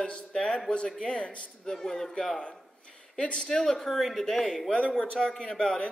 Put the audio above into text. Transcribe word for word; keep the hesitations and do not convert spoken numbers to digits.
That was against the will of God. It's still occurring today, whether we're talking about